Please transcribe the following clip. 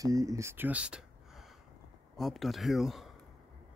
Is just up that hill.